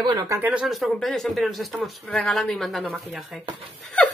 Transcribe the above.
Bueno, que aunque no sea nuestro cumpleaños, siempre nos estamos regalando y mandando maquillaje.